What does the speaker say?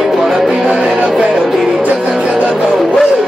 Wanna be my little fellow, did he just until the bone? Woo!